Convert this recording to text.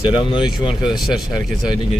Selamünaleyküm arkadaşlar. Herkese hayırlı geceler.